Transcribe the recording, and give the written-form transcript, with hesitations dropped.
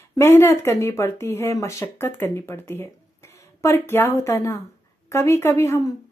मेहनत करनी पड़ती है, मशक्कत करनी पड़ती है। पर क्या होता ना, कभी कभी हम।